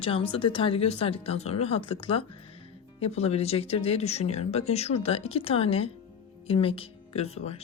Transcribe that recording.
Yapacağımızı detaylı gösterdikten sonra rahatlıkla yapılabilecektir diye düşünüyorum. Bakın şurada iki tane ilmek gözü var.